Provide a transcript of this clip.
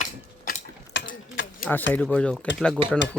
આ સાઈડ ઉપર જો કેટલા ગોટાના.